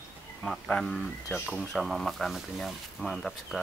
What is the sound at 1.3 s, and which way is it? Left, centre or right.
Speech, centre.